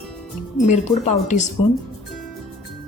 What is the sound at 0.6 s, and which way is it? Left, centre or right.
Speech, left.